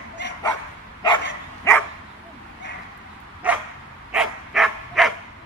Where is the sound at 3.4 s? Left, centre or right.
Centre.